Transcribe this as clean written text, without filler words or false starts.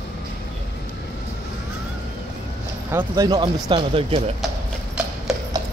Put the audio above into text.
How do they not understand? I don't get it.